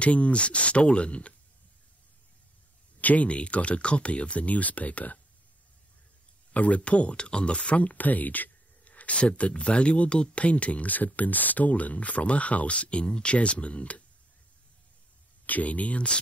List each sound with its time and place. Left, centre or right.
0.0 s speech: left
3.0 s speech: left
6.5 s speech: left
15.4 s speech: left